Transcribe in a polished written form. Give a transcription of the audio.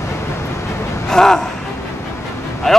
I